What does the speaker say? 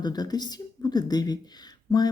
Додати 7 буде 9. Маємо.